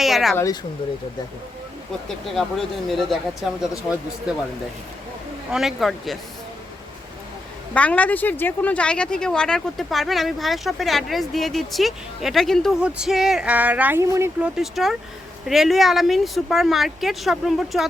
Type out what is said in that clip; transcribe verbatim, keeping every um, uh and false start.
ভাইয়ারা। কালারই সুন্দর এটা দেখেন, প্রত্যেকটা কাপড়ে যেন মেলে দেখাচ্ছে আমরা, যাতে সবাই বুঝতে পারেন। দেখেন। অনেক গর্জিয়াস। বাংলাদেশের যে কোনো জায়গা থেকে অর্ডার করতে পারবেন। আমি ভাইয়ের শপের অ্যাড্রেস দিয়ে দিচ্ছি। এটা কিন্তু হচ্ছে আহ, রাহিমণি cloth store, railway আলামিন super market, shop number.